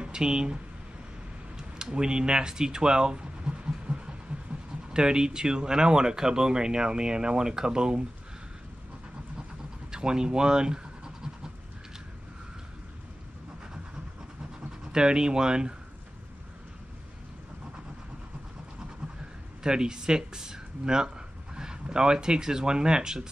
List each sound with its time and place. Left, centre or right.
0.0 s speech: centre
1.6 s a sound: centre
4.9 s speech: centre
9.8 s speech: centre
14.9 s speech: right
19.6 s speech: centre